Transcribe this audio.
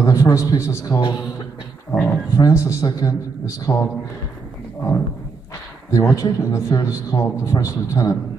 The first piece is called France, the second is called The Orchard, and the third is called The French Lieutenant.